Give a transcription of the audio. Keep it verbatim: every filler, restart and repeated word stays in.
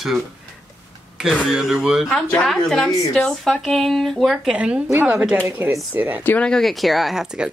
To Carrie Underwood. I'm packed and I'm still fucking working. We love a dedicated student. Do you want to go get Kira? I have to go.